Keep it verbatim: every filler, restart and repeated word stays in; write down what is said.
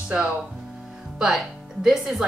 So, but this is like